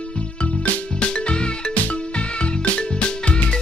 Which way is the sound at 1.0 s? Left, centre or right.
Left.